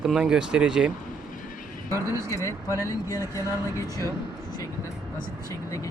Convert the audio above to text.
Yakından göstereceğim. Gördüğünüz gibi panelin kenarına geçiyor. Şu şekilde basit bir şekilde geçiyor.